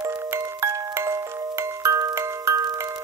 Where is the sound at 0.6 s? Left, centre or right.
Right.